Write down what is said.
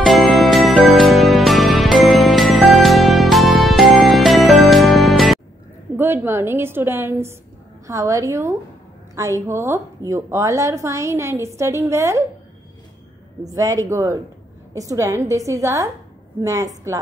Good morning students. How are you? I hope you all are fine and studying well. Very good. Student, this is our maths class.